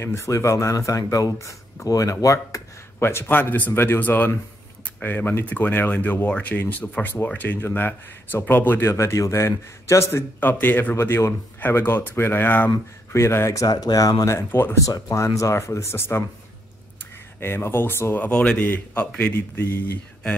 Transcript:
The Fluval Nanotank build going at work, which I plan to do some videos on. I need to go in early and do a water change, the first water change on that. So I'll probably do a video then, just to update everybody on how I got to where I am, where I exactly am on it, and what the sort of plans are for the system. I've already upgraded the